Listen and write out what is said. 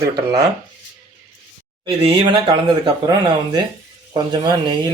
விட்டுடலாம். இது ஈவனாக கலந்ததுக்கப்புறம் நான் வந்து கொஞ்சமாக நெய்யில்.